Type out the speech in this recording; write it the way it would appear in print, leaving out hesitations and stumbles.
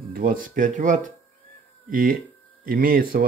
25 Ватт и имеется